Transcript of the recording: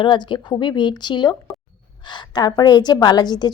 আজকে খুবই ভিড় ছিল। তারপরে এই যে বালাজিতে।